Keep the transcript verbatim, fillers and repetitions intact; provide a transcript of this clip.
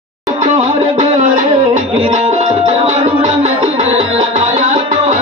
तोहर गोरे गिरी। देवरू रंग।